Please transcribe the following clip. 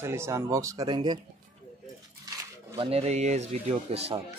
इसे अनबॉक्स करेंगे, बने रहिए इस वीडियो के साथ।